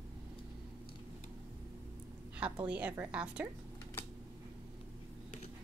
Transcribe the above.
Happily Ever After.